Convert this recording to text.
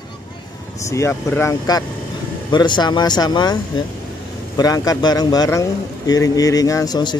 Siap berangkat bersama-sama ya. Berangkat bareng-bareng, iring-iringan sound.